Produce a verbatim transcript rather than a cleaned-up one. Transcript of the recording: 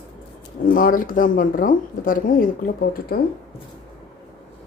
மாடலுக்கு தான் பண்ணுறோம். இது பாருங்கள், இதுக்குள்ளே போட்டுட்டு.